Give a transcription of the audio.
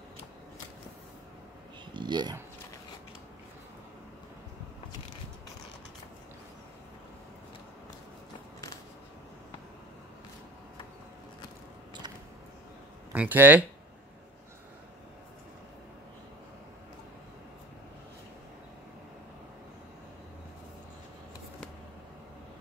Yeah. Okay.